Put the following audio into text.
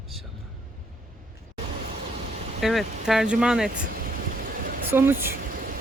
İnşallah. Evet, tercüman et. Sonuç.